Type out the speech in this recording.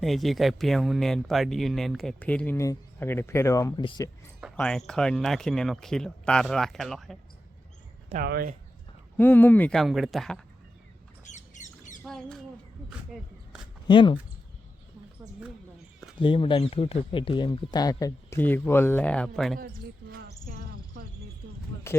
એ જે કાંઈ ભેહું ને પાડિયું ને કાંઈ ફેરવીને આગળ ફેરવા મળશે. આ ખડ નાખીને એનો ખીલો તાર રાખેલો છે. તો હવે હું મમ્મી કામ કરતા હા એનું લીમડાને ઠૂઠું કાઢી એમ કે ત્યાં કઈ ઠીક બોલ લે આપણે.